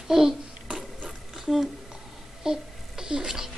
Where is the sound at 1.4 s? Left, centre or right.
Centre.